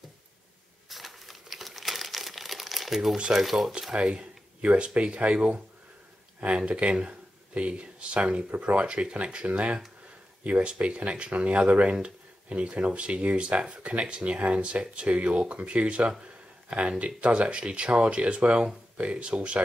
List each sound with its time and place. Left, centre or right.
0.8 s crumpling: centre
3.3 s speech: centre
3.9 s speech: right